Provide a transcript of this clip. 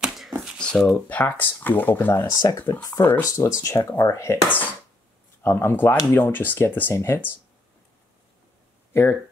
So packs, we will open that in a sec, but first let's check our hits. I'm glad we don't just get the same hits. Eric